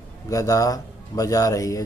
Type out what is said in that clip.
गदा बजा रही है।